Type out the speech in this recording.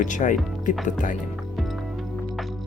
Під питанням.